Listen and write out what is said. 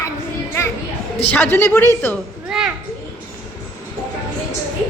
সাজুনি বুড়ি তো।